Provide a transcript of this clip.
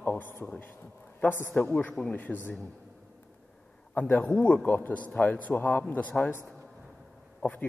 Auszurichten. Das ist der ursprüngliche Sinn. An der Ruhe Gottes teilzuhaben, das heißt, auf die